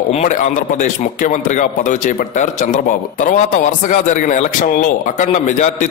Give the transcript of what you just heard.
ఉమ్మడి ఆంధ్రప్రదేశ్ ముఖ్యమంత్రిగా పదవి చేపట్టారు చంద్రబాబు. తర్వాత వరుసగా జరిగిన ఎలక్షన్లలో అఖండ మెజార్టీ.